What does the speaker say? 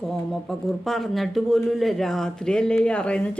കോമപ്പക്കുറുപ്പ് അറിഞ്ഞിട്ട് പോലുമില്ല. രാത്രിയല്ലേ ഈ അറയുന്ന.